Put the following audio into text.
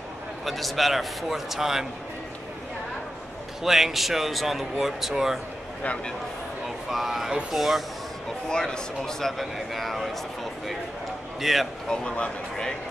But this is about our fourth time playing shows on the Warped Tour. Yeah, we did 05, 04. 04 to 07, and now it's the full thing. Yeah. 011, right?